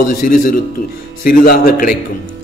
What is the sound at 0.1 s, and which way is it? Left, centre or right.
A man's voice, left.